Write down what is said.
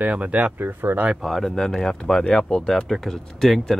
Damn adapter for an iPod, and then they have to buy the Apple adapter because it's dinked and